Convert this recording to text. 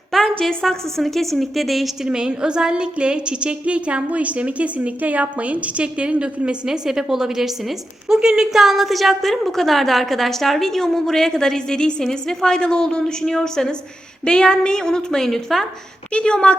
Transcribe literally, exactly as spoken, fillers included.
Bence saksısını kesinlikle değiştirmeyin. Özellikle çiçekliyken bu işlemi kesinlikle yapmayın. Çiçeklerin dökülmesine sebep olabilirsiniz. Bugünlük de anlatacaklarım bu kadardı arkadaşlar. Videomu buraya kadar izlediyseniz ve faydalı olduğunu düşünüyorsanız beğenmeyi unutmayın lütfen. Videom